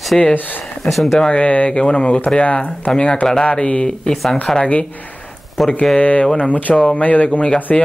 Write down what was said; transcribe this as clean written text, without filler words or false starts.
Sí, es un tema que bueno, me gustaría también aclarar y zanjar aquí, porque bueno, en muchos medios de comunicación.